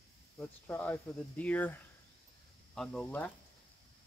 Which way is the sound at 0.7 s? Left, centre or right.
Centre.